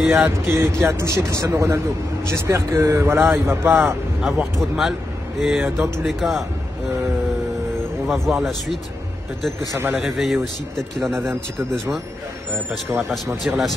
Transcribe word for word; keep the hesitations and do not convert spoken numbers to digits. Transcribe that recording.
A, qui, qui a touché Cristiano Ronaldo. J'espère que voilà, il va pas avoir trop de mal. Et dans tous les cas, euh, on va voir la suite. Peut-être que ça va le réveiller aussi. Peut-être qu'il en avait un petit peu besoin. Euh, parce qu'on va pas se mentir, là,